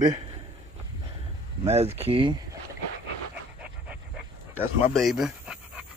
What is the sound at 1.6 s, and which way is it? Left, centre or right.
Speech, right.